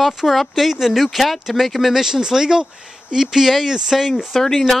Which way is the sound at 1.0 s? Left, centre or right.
Centre.